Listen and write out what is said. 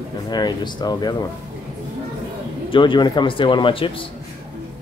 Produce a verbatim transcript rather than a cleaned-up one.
And Harry just stole the other one. George, you want to come and steal one of my chips?